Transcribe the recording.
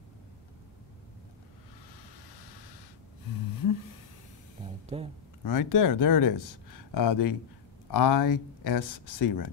Right there. Right there. There it is. The ISC register.